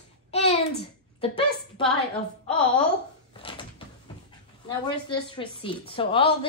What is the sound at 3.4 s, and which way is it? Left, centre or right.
Cupboard open or close, centre.